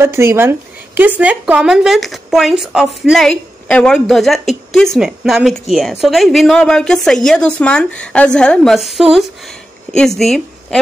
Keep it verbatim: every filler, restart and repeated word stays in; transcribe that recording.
Three one, किसने Commonwealth Points of Light Award दो हज़ार इक्कीस में नामित किया है? So guys, we know about Syed Usman Azhar Masood is the.